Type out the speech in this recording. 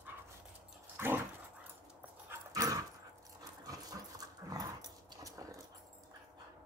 (no speech)